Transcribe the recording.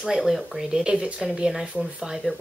Slightly upgraded. If it's going to be an iPhone 5, it